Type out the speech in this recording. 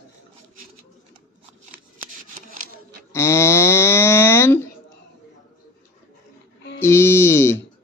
N E.